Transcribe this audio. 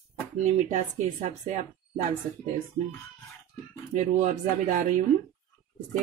अपने मिठास के हिसाब से आप डाल सकते हैं इसमें। मैं रूह अफ़ज़ा भी डाल रही हूँ ना, इसलिए।